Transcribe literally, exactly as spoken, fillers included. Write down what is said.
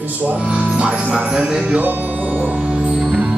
Mas nada é melhor.